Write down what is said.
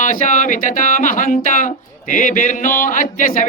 ASHA వితతా Mahanta తేభిర్నో అద్య.